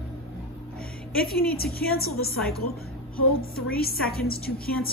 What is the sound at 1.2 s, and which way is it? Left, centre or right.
A woman's voice, left.